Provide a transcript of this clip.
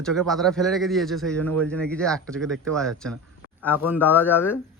চোখের পাতাটা ফেলে রেখে দিয়েছে, সেই জন্য বলছে নাকি যে একটা চোখে দেখতে পাওয়া যাচ্ছে না। এখন দাদা যাবে।